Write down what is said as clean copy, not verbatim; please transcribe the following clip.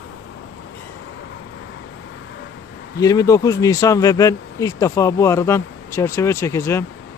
29 Nisan ve ben ilk defa bu arıdan çerçeve çekeceğim.